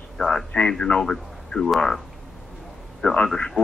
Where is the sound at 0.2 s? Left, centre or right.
Centre.